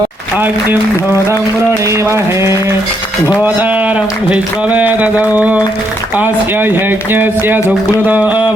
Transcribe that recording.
అగ్నిం భూతం వృణీమహే భోతారం విశ్వవేదసౌ అస్య యజ్ఞస్య సుకృతో.